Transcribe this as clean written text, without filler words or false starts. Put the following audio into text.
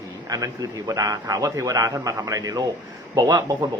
อันนั้นคือเทวดา ถามว่าเทวดาท่านมาทำอะไรในโลก บอกว่าบางคนบอก